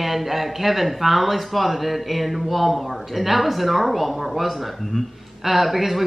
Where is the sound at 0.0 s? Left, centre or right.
Centre.